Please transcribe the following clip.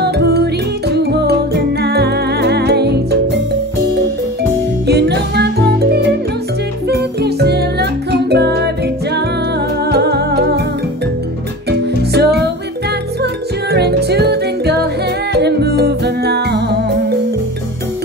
Booty to hold at night. You know I won't be no stick figure silicone Barbie doll. So if that's what you're into, then go ahead and move along.